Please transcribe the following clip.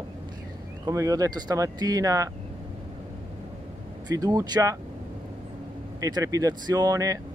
Come vi ho detto stamattina, fiducia e trepidazione.